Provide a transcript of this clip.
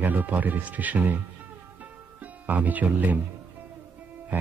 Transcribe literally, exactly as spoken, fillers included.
গেল পরের স্টেশনে, আমি চললেম।